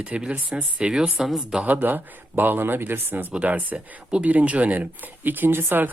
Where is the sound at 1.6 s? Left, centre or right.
Right.